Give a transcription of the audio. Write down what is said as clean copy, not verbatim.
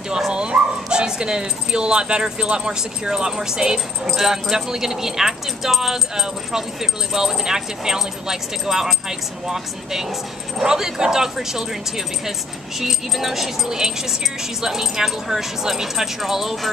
Into a home. She's going to feel a lot better, feel a lot more secure, a lot more safe. Exactly. Definitely going to be an active dog. Would probably fit really well with an active family who likes to go out on hikes and walks and things. Probably a good dog for children too, because she, even though she's really anxious here, she's let me handle her, she's let me touch her all over.